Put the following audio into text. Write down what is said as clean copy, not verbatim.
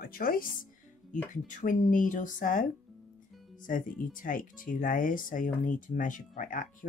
A choice, you can twin needle sew so that you take two layers, so you'll need to measure quite accurately.